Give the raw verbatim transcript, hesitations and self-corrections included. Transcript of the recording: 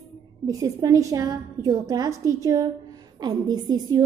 This is Pranisha, your class teacher, and this is your